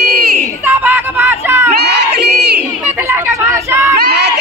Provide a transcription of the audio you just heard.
सबक भाषा मैथिली, मिथिला के भाषा।